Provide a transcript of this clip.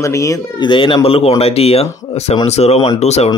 എന്നുണ്ടെങ്കിൽ ഇതേ നമ്പറിൽ കോൺടാക്റ്റ് ചെയ്യുക, 70127.